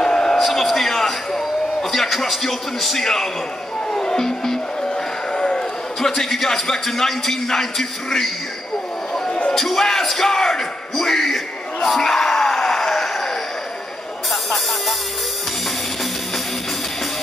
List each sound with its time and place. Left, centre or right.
0.0 s a sound: centre
0.4 s a sound: centre
3.9 s music: centre
5.9 s speech: centre
9.3 s basketball bounce: left
9.6 s speech: centre
14.3 s music: centre